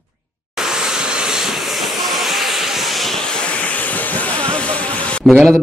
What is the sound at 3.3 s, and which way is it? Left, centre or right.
Vehicle, left.